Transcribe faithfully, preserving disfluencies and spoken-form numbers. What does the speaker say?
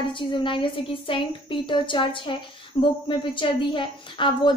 चीज़ें बनाई, जैसे कि Saint Peter church है, बुक में पिक्चर दी है, आप वो।